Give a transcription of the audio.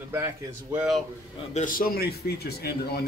The back as well. There's so many features on.